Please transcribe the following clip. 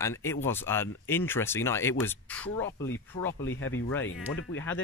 And it was an interesting night. It was properly, properly heavy rain. What did we had?